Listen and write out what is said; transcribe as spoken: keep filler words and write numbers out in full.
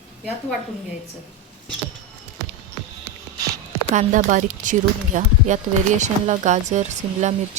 यात वाटून घ्यायचं. कांदा बारीक चिरून घ्या. यात व्हेरिएशनला गाजर, सिमला मिरची.